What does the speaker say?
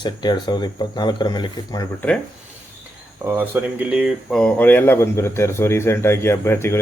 Set 2024ರ ಮೇಲೆ click ಮಾಡಿಬಿಟ್ರೆ, so ನಿಮ್ಗೆ ಇಲ್ಲಿ ಎಲ್ಲ ಬಂದ್ಬಿಡುತ್ತೆ. ಸೊ ರೀಸೆಂಟಾಗಿ ಅಭ್ಯರ್ಥಿಗಳು.